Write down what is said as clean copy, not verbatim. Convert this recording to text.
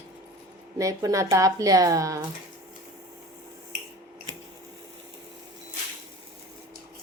नाही, पण आता आपल्या.